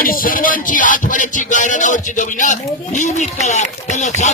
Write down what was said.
आणि सर्वांची आजपर्यंतची गायरानावरची जमीन नियमित करा, त्यांना.